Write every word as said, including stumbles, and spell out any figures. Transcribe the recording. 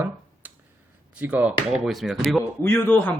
찍어 먹어보겠습니다. 그리고 우유도 한번.